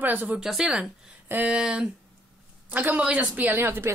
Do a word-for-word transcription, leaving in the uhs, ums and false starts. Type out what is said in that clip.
På den så fort jag ser den. Eh, jag kan bara visa spelen jag har till P S.